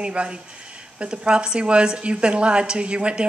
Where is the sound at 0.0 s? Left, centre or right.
Right.